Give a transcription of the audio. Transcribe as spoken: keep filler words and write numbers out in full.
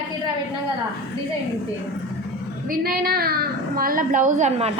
Lucky draw పెట్టినాం కదా, design win అయిన వాళ్ళ బ్లౌజ్ అనమాట.